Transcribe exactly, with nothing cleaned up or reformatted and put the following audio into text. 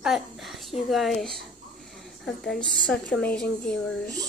I, you guys have been such amazing viewers.